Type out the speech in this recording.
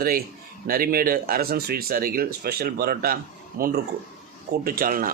மதுரை நரிமேடு அரசன் ஸ்வீட்ஸ் அருகில் ஸ்பெஷல் பரோட்டா 3 கூட்டுச்சால்னா.